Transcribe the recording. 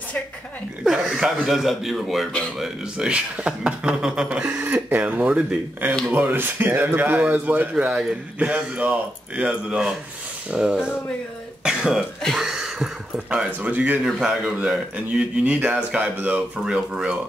Kaiba does have Beaver Boy, by the way. Just like. And Lord of D. And the Lord of D. And the Blue Eyes White Dragon. He has it all. He has it all. Oh my god. All right, so what'd you get in your pack over there? And you need to ask Kaiba, though, for real, for real.